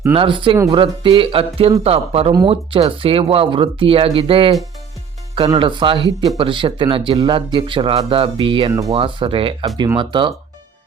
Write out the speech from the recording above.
Nursing ವೃತ್ತಿ ಅತ್ಯಂತ ಪರಮೋಚ್ಚ ಸೇವಾ ವೃತ್ತಿಯಾಗಿದೆ. ಕನ್ನಡ ಸಾಹಿತ್ಯ ಪರಿಷತ್ತಿನ ಜಿಲ್ಲಾಧ್ಯಕ್ಷರಾದ BN Vasare ಅಭಿಮತ.